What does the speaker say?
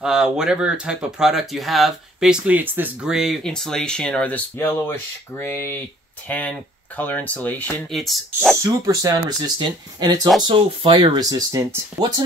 Whatever type of product you have. Basically, it's this gray insulation or this yellowish gray tan color insulation. It's super sound resistant and it's also fire resistant. What's an